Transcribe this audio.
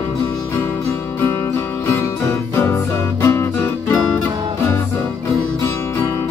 Waiting for someone to come out of somewhere.